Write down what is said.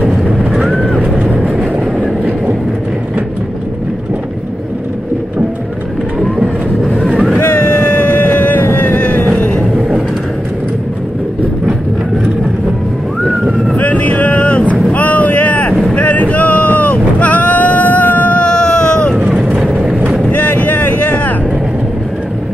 Funny World! Oh yeah! There you go! Oh! Yeah, yeah, yeah!